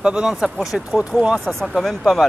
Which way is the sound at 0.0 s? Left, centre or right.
Centre.